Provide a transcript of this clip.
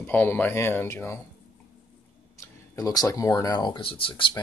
The palm of my hand, you know. It looks like more now because it's expanded.